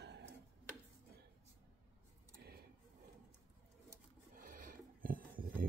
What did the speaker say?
They